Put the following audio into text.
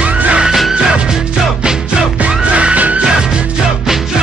Jump, jump, jump, jump, jump, jump, jump.